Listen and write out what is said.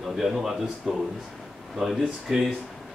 Now there are no other stones. Now in this case,